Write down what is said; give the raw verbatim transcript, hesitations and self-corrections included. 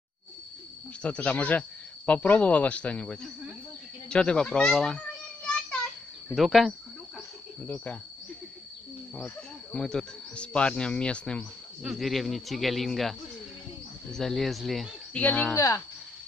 Что ты там уже попробовала что-нибудь? Что ты попробовала? Дука? Дука. Вот мы тут с парнем местным из деревни Тигалинга залезли Тигалинга.